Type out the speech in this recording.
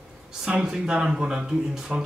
Something that I'm gonna do in front.